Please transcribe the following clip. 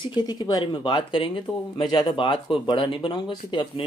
इसी खेती के बारे में बात करेंगे तो मैं ज्यादा बात को बड़ा नहीं बनाऊंगा, सीधे अपने।